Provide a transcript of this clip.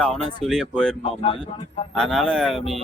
அவனும் சுழிய போயிருமாமா. அதனால நீ.